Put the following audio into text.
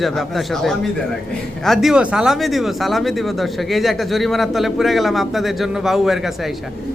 যাবে আপনার সাথে। সালামি দেন আগে। আর দিব, সালামি দিব, সালামি দিব। দর্শক, এই যে একটা জরিমানার তলে পড়ে গেলাম আপনাদের জন্য বাবু ভাইয়ের কাছে আইসা।